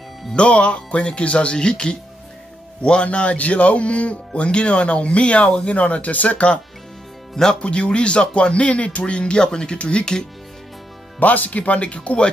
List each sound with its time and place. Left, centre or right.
0.3 s a man's voice: left
5.8 s speech: left
7.6 s a man's voice: left
11.1 s speech: left